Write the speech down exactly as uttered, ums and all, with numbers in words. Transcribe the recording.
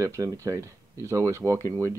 Indicate He's always walking with you.